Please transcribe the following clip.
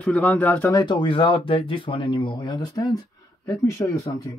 It will run the alternator without this one anymore, you understand? Let me show you something.